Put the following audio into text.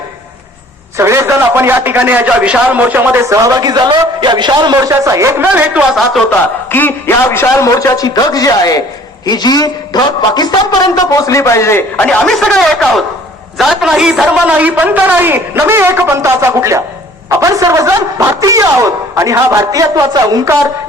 सगळेजण आपण या ठिकाणी या ज्या विशाल मोर्चामध्ये सहभागी झालो, या विशाल मोर्चाचा एकमेव हेतू असाच होता की या विशाल मोर्चाची धग जी आहे, ही जी धग पाकिस्तानपर्यंत पोहोचली पाहिजे आणि आम्ही सगळे एक आहोत. जात नाही, धर्म नाही, पंथ नाही, नवी एक पंथाचा कुठल्या, आपण सर्वजण भारतीय आहोत आणि हा भारतीयत्वाचा ओंकार.